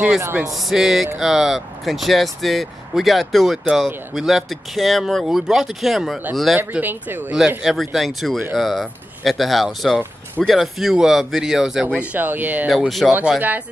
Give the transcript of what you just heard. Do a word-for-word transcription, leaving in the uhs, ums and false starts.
Kids been sick, uh, congested. We got through it though. Yeah. We left the camera. Well, we brought the camera. Left, left the, everything to it. Left everything to it uh, at the house. So we got a few uh, videos that, that we show. Yeah, that we'll show. We want you guys to